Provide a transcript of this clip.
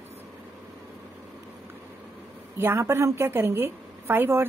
यहाँ पर हम क्या करेंगे, 5 और।